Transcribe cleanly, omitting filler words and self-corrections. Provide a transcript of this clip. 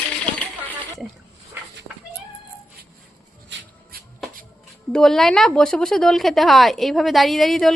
দোলনায় না বসে বসে দোল খেতে হয়, এইভাবে দাঁড়িয়ে দাঁড়িয়ে দোল।